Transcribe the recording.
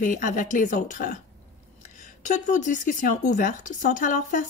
Avec les autres. Toutes vos discussions ouvertes sont alors faciles.